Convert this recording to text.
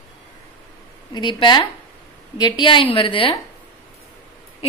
இது இப்போ கெட்டியாயின் வருது.